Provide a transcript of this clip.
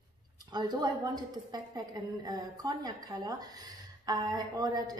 Although I wanted this backpack in cognac color, I ordered